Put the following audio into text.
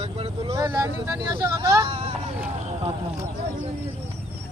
ল্যান্ডিংটা নিয়ে আসো কাকা।